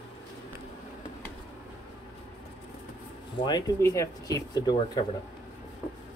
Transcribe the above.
Why do we have to keep the door covered up?